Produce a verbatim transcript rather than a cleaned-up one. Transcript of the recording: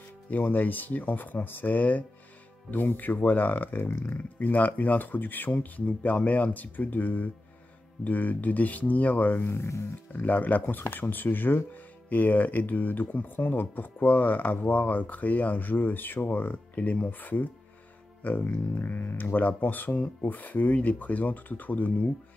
Et on a ici en français, donc voilà, euh, une, une introduction qui nous permet un petit peu de, de, de définir euh, la, la construction de ce jeu et, euh, et de, de comprendre pourquoi avoir créé un jeu sur euh, l'élément feu. Euh, voilà, pensons au feu, il est présent tout autour de nous.